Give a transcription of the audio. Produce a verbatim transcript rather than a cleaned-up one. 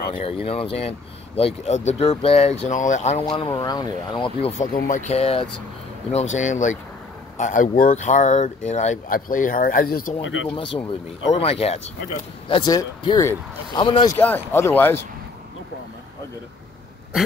Here, you know what I'm saying? Like uh, the dirt bags and all that. I don't want them around here. I don't want people fucking with my cats. You know what I'm saying? Like, I, I work hard and I, I play hard. I just don't want people messing with me or my cats. I got you. That's it. Period. I'm a nice guy. Otherwise. No problem, man. I get it.